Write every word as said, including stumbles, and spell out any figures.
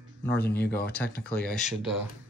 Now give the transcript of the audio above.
Northern Yugo. Technically, I should uh,